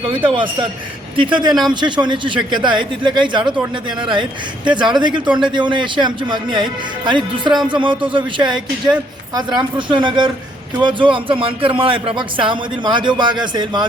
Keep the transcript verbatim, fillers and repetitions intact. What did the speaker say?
कविता वाचतात, तिथं ते नामशेष होण्याची शक्यता आहे. तिथले काही झाडं तोडण्यात येणार आहेत, ते झाडं देखील तोडण्यात येऊ नये अशी आमची मागणी आहे. आणि दुसरा आमचा महत्त्वाचा विषय आहे की जे आज रामकृष्ण नगर किंवा जो आमचा मानकर मळा आहे, प्रभाग सहामधील महादेव बाग असेल, महा.